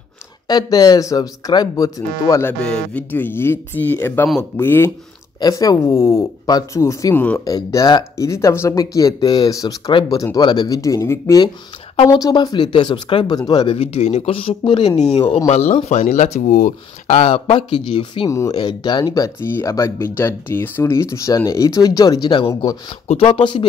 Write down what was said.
Ẹ tẹ subscribe button tó wà lábẹ́ fídíò yìí tí ẹ bá mọ̀ pé ẹ fẹ́ wo part 2 fíìmù Ẹ̀dá. Ìdí tí a fi sọ pé kí ẹ tẹ subscribe button tó wà lábẹ́ fídíò yìí ni wípé àwọn tí wọ́n bá fi lè tẹ subscribe button tó wà lábẹ́ fídíò yìí ní kó ṣoṣo péré ni ó máa láǹfààní láti wo apá kejì fíìmù Ẹ̀dá nígbà tí a bá gbé jáde sórí YouTube channel, èyí tó jẹ́ original gangan. Kò tó wá tán síbẹ̀.